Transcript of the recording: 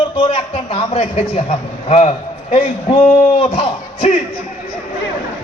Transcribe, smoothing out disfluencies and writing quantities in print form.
তোর একটা নাম রেখেছি আমি। হ্যাঁ। এই গোধা। ছি।